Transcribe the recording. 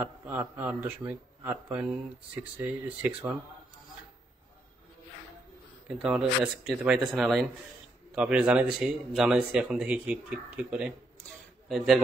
8.8.6861, কিন্তু আমার এসএফটিতে পাইতেছে না লাইন। তো আপনি জানাইছি, এখন দেখি কি কি কী করে। দেড়।